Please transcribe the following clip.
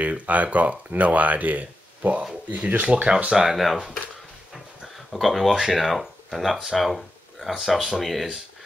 I've got no idea. But you can just look outside now. I've got my washing out, and that's how sunny it is.